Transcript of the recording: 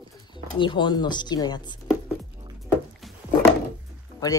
日本の式のやつ。これ。